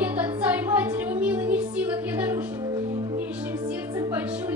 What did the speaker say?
Отца и матери, о милый, не в силах я нарушить. Вещим сердцем почули.